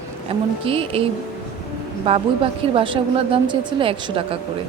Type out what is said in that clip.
এমনকি এই বাবুই পাখির বাসাগুলোর দাম চেয়েছিল 100 টাকা করে।